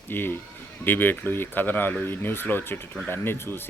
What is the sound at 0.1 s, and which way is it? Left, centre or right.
Speech, left.